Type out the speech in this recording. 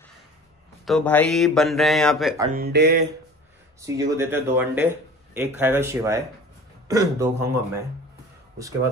तो भाई बन रहे हैं यहाँ पे अंडे, सीजे को देते हैं 2 अंडे, एक खाएगा शिवाय, 2 खाऊंगा मैं। उसके बाद।